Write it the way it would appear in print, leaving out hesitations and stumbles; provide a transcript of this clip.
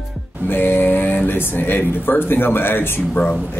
Man, listen, Eddie, the first thing I'm gonna ask you, bro,